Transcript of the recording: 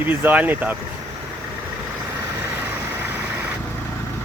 І візуальний також.